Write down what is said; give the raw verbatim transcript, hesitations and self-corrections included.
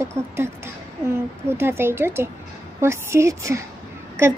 Как так-то? Куда-то идете? У вас сердце.